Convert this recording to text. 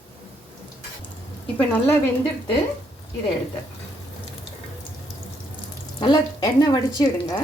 இப்போ நல்லா வெந்துடுத்து இதை எடுத்து நல்லா எண்ணெய் வடித்து எடுங்க.